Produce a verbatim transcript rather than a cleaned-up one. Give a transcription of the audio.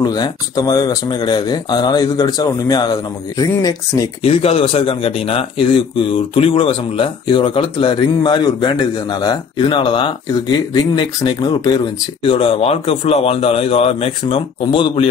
தான், சுத்தமாவே விஷமே கிடையாது. அதனால இது கடிச்சாலும் ஒண்ணுமே ஆகாது நமக்கு. Ring neck snake இதுக்காவது விஷம் இருக்கான்னு கேட்டீங்கன்னா இதுக்கு ஒரு துளி கூட விஷம் இல்ல. இதோட கழுத்துல ரிங் மாதிரி ஒரு பேண்ட் இருக்கிறதுனால இதனாலதான் இதுக்கு ரிங் நெக் ஸ்னேக்னு ஒரு பேர் வந்துச்சு. இதோட வாழ்க்கை ஃபுல்லா வாழ்ந்தாலும் இதோட மேக்சிமம் ஒன்பது புள்ளி.